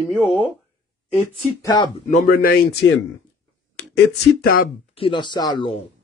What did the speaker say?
Yo, e ti tab number 19. E ti tab ki nan salon.